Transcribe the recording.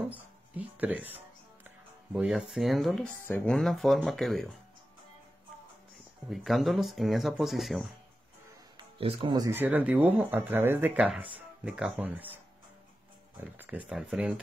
2 y 3. Voy haciéndolos según la forma que veo, ubicándolos en esa posición. Es como si hiciera el dibujo a través de cajas, de cajones. El que está al frente.